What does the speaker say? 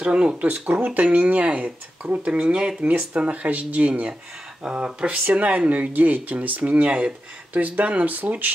Страну, то есть круто меняет местонахождение, профессиональную деятельность меняет. То есть в данном случае.